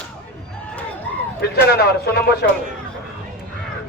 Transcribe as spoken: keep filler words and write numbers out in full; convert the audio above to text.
పిలిచానన్న వాళ్ళు సున్నం పోసే వాళ్ళు.